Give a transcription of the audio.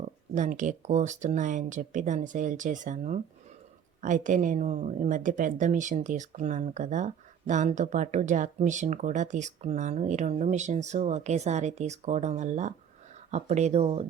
దానికి ఎక్కువ వస్తున్నాయని చెప్పి దాన్ని సేల్ చేశాను. అయితే నేను ఈ మధ్య పెద్ద మిషన్ తీసుకున్నాను కదా, దాంతోపాటు జాక్ మిషన్ కూడా తీసుకున్నాను. ఈ రెండు మిషన్స్ ఒకేసారి తీసుకోవడం వల్ల అప్పుడేదో.